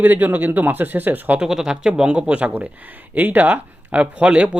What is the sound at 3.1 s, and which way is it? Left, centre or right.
Speech, right.